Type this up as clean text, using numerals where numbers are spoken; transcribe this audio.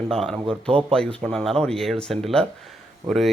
வேண்டாம், நமக்கு ஒரு தோப்பாக யூஸ் பண்ணனாலும் ஒரு 7 சென்டில் ஒரு